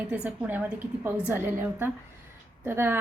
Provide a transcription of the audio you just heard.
माहितीच आहे पुण्यामध्ये किती पाऊस झालेला होता. तर.